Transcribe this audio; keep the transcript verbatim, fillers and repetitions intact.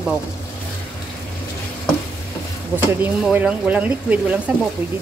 Gusto din mo walang, walang liquid, walang sabaw, pwede.